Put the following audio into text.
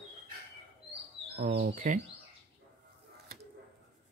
Okay.